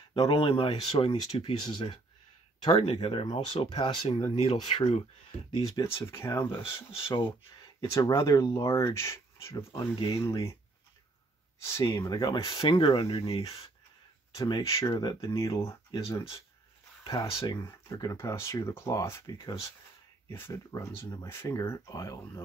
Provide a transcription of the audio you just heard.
Not only am I sewing these two pieces of tartan together, I'm also passing the needle through these bits of canvas. So it's a rather large, sort of ungainly seam. And I got my finger underneath to make sure that the needle isn't passing or going to pass through the cloth, because if it runs into my finger, I'll know.